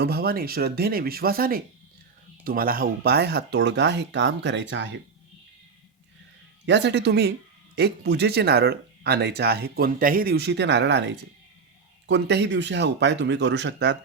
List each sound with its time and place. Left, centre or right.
0.0 s speech: right
6.7 s speech: right